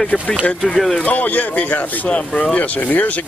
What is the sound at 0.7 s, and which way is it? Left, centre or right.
Speech, centre.